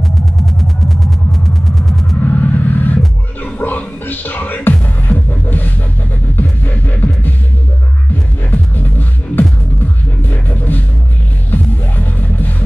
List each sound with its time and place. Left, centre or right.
0.2 s music: centre
2.2 s rumble: left
3.5 s music: left
8.5 s music: left